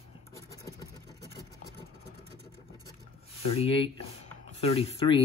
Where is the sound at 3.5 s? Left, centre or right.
Centre.